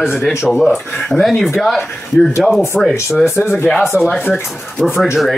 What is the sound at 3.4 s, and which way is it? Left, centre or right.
Speech, left.